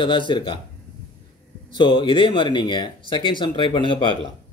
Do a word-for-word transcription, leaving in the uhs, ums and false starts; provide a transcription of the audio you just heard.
ஏதாச்சும் இருக்கா? ஸோ இதே மாதிரி நீங்கள் second sum try பண்ணுங்கள், பார்க்கலாம்.